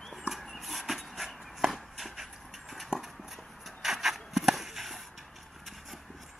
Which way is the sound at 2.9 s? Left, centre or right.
Centre.